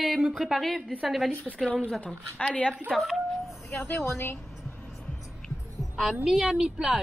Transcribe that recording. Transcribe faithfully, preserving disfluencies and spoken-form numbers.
Me préparer, descendre les valises parce que là on nous attend. Allez, à plus tard. Regardez où on est. À Miami Plage.